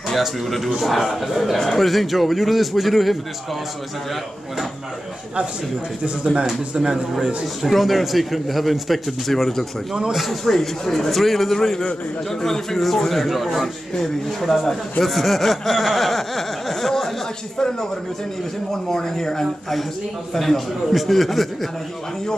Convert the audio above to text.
He asked me would I do it for What do you think, Joe? Will you do this? Will you do him? This cause, so I said, yeah, why not? Absolutely. This is the man. This is the man that raised. Go round there and see, can have it inspected and see what it looks like. No, it's real. It's real. It's real, is it real? Yeah. Don't run your fingers through there, Joe. Don't. Baby, it's what I like. So I actually fell in love with him. He was in one morning here, and I just fell in love with him. And I think you're.